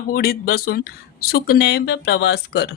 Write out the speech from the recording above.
होडीत बसून सुखनैव प्रवास कर.